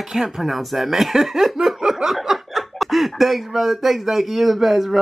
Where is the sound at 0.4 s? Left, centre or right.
Centre.